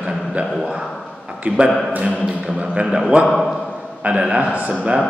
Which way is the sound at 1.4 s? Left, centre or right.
Right.